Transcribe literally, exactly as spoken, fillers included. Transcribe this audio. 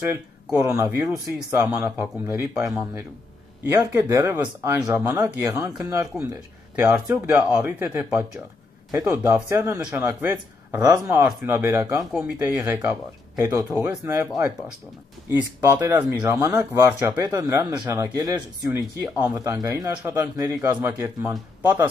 Կորոնավիրուսի սահմանափակումների պայմաններում։ Իհարկե, դեռևս այն ժամանակ եղան քննարկումներ, թե արդյոք դա առիթ է, թե պատճառ։ Հետո Դավթյանը նշանակվեց ռազմաարդյունաբերական կոմիտեի ղեկավար, հետո թողեց նաև այդ պաշտոնը։ Իսկ պատերազմի ժամանակ վարչապետը նրան նշանակել էր Սյունիքի անվտանգային աշխատանքների կազմակերպման պատասխանատու։